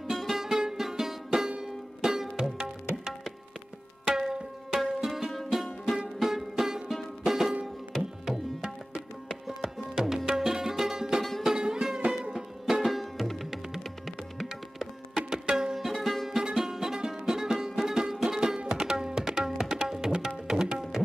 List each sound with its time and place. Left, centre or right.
0.3 s music: centre
4.1 s tabla: centre
5.5 s music: centre
8.3 s tabla: centre
11.4 s music: centre
18.7 s tabla: centre